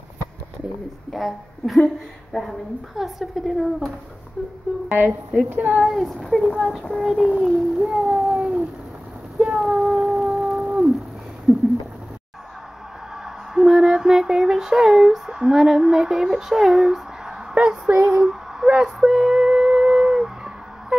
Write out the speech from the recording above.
Yeah, we're having pasta for dinner. Guys, so dinner is pretty much ready. Yay! Yum! One of my favorite shows, one of my favorite shows, wrestling, wrestling!